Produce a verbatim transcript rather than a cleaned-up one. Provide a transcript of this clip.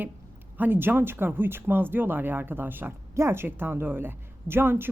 Hani can çıkar huy çıkmaz diyorlar ya arkadaşlar. Gerçekten de öyle. Can çıkıyor.